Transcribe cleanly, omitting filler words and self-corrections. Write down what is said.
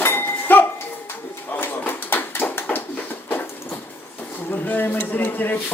Стоп! Уважаемые зрители.